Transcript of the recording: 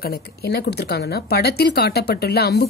கணக்கு என்ன கொடுத்திருக்காங்கன்னா, படத்தில் காட்டப்பட்டுள்ள அம்பு.